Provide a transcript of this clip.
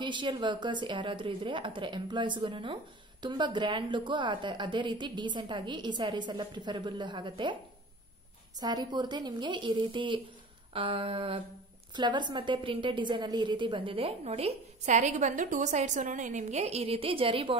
Official workers ಯಾರಾದರೂ ಇದ್ರೆ ಆ ಥರ ಎಂಪ್ಲಾಯೀಸ್ಗೂ ತುಂಬಾ ಗ್ರ್ಯಾಂಡ್ ಲುಕ್, ಅದೇ ರೀತಿ ಡೀಸೆಂಟ್ ಆಗಿ ಈ ಸ್ಯಾರೀಸ್ ಎಲ್ಲ ಪ್ರಿಫರಬಲ್ ಆಗುತ್ತೆ. ಸ್ಯಾರಿ ಪೂರ್ತಿ ನಿಮಗೆ ಈ ರೀತಿ ಫ್ಲವರ್ಸ್ ಮತ್ತೆ ಪ್ರಿಂಟೆಡ್ ಡಿಸೈನ್ ಅಲ್ಲಿ ಈ ರೀತಿ ಬಂದಿದೆ ನೋಡಿ. ಸ್ಯಾರಿಗೆ ಬಂದು ಟೂ ಸೈಡ್ಸ್ ನಿಮಗೆ ಈ ರೀತಿ ಜರಿ.